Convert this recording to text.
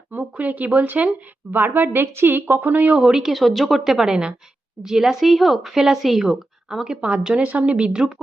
মুখ খুলে কি বলছেন? বারবার দেখছি কখনোই ও হরিকে সহ্য করতে পারে না। জেলাসেই হোক ফেলাসেই হোক, আমাকে পাঁচজনের সামনে বিদ্রুপ।